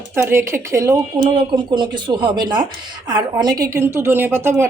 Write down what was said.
রেখে খেলেও কোনো রকম কোনো কিছু হবে না। আর অনেকে কিন্তু ধনিয়া পাতা।